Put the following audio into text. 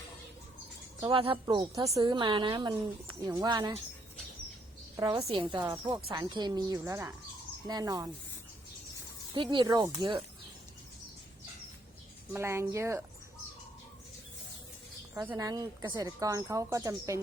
เพราะว่าถ้าปลูกถ้าซื้อมานะ มันอย่างว่านะ เราก็เสี่ยงต่อพวกสารเคมีอยู่แล้วล่ะ แน่นอน พริกมีโรคเยอะ แมลงเยอะ เพราะฉะนั้นเกษตรกรเขาก็จำเป็น